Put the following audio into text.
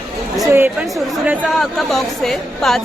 So हे पण सुरसुऱ्याचा अख्खा बॉक्स आहे, 5.